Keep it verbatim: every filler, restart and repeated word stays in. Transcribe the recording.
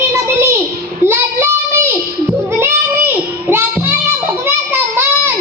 न दिली. लढले मी, झुंजले मी, राखाया भगव्याचा मान.